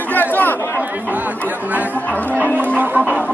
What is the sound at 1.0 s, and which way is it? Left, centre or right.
Chatter, right.